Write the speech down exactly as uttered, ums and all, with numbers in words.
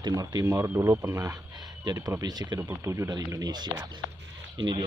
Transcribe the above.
Timor Timur dulu pernah jadi provinsi ke dua puluh tujuh dari Indonesia. Ini dia.